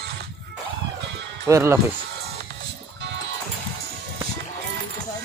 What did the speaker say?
Perla fish.